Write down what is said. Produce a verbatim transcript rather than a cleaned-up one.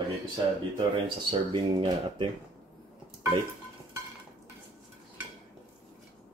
Lagay ko sa dito rin sa serving uh, ate plate.